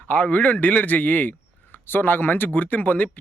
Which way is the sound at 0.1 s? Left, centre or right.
Left.